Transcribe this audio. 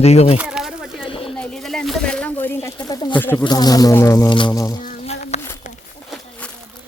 ദൈവമേ. റബ്ബർ പൊട്ടി വലിക്കുന്നില്ല. ഇതെല്ലാം എന്ത് വെള്ളം കോരിയും കഷ്ടപ്പെട്ടും. കഷ്ടപ്പെട്ടാ. ഞങ്ങളൊന്നും.